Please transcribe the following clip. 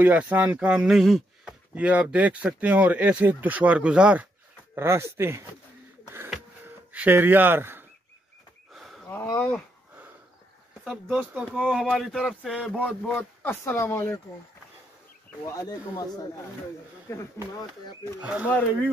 कोई आसान काम नहीं, ये आप देख सकते हैं। और ऐसे दुश्वार गुजार रास्ते। शहरियार, सब दोस्तों को हमारी तरफ से बहुत बहुत अस्सलाम वालेकुम। वालेकुम अस्सलाम। हमारे।